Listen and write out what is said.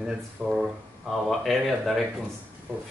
Minutes for our area director for